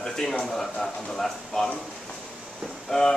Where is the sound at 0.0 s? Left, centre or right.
Centre.